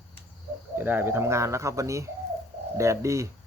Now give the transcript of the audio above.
จะได้ไปทำงานแล้วครับวันนี้ แดดดี